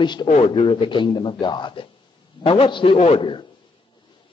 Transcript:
Order of the kingdom of God. Now, what's the order?